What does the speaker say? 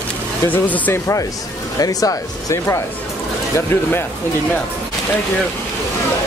Because it was the same price. Any size, same price. You gotta do the math, Indian math. Thank you.